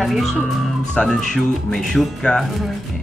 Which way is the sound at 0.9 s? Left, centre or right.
Centre.